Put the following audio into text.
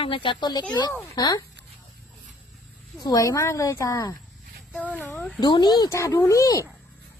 นะจ๊ะต้นเล็กๆฮะ สวยมากเลยจ้า ดูหนู ดูนี่จ้าดูนี่